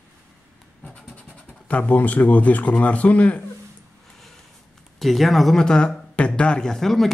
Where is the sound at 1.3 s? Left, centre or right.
Left.